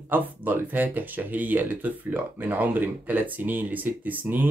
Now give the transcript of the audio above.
أفضل فاتح شهية لطفل من عمر 3 سنين ل6 سنين.